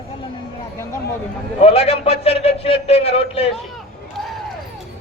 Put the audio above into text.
పులగం పచ్చడి తెచ్చినట్టే ఇంకా రోట్లు వేసి.